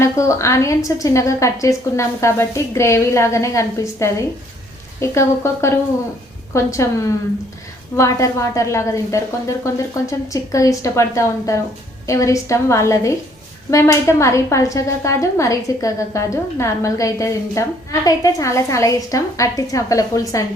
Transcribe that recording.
మనకు ఆనియన్స్ చిన్నగా కట్ చేసుకున్నాం కాబట్టి గ్రేవీ లాగానే కనిపిస్తుంది. ఇక ఒక్కొక్కరు కొంచెం వాటర్ వాటర్ లాగా తింటారు, కొందరు కొందరు కొంచెం చిక్కగా ఇష్టపడుతూ ఉంటారు. ఎవరిష్టం వాళ్ళది. మేమైతే మరీ పల్చగా కాదు, మరీ చిక్కగా కాదు, నార్మల్గా అయితే తింటాం. నాకైతే చాలా చాలా ఇష్టం అట్టి చేపల పులుసు అంటే.